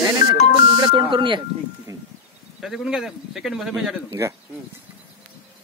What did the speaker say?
नाही नाही, तिकडून इकडे तोंड करून या. तिकडून घ्या, सेकंड. घ्या.